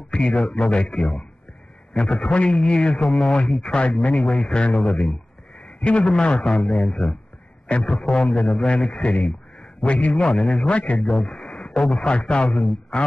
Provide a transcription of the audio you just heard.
Peter Lovecchio. And for 20 years or more, he tried many ways to earn a living. He was a marathon dancer and performed in Atlantic City, where he won, and his record of over 5,000